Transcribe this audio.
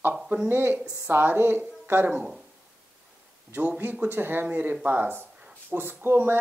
अपने सारे कर्म, जो भी कुछ है मेरे पास, उसको मैं